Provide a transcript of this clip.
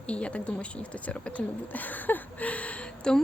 І я так думаю, що ніхто це робити не буде. Тому.